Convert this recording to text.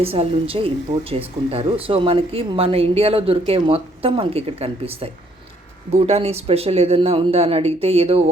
దేశాల నుంచే ఇంపోర్ట్ చేసుకుంటారు. సో మనకి మన ఇండియాలో దొరికే మొత్తం మనకి ఇక్కడ కనిపిస్తాయి. భూటానీ స్పెషల్ ఏదన్నా ఉందా అని అడిగితే ఏదో.